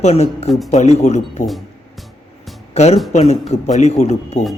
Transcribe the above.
கருப்பனுக்கு பலி கொடுப்போம், கருப்பனுக்கு பலி கொடுப்போம்.